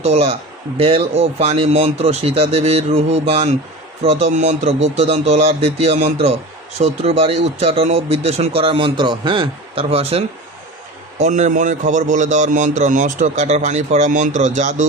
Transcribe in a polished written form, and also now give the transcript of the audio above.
তোলা, বেল ও পানি মন্ত্র, সীতাদেবীর রুহুবান প্রথম মন্ত্র, গুপ্তধন তোলার দ্বিতীয় মন্ত্র, শত্রুর বাড়ি উচ্চাটন ও বিদ্বেষণ করার মন্ত্র। হ্যাঁ, তারপর আসেন অন্যের মনের খবর বলে দেওয়ার মন্ত্র, নষ্ট কাটার পানি পড়া মন্ত্র, জাদু।